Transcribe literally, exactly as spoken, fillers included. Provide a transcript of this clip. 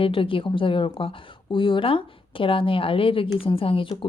알레르기 검사 결과 우유랑 계란에 알레르기 증상이 조금.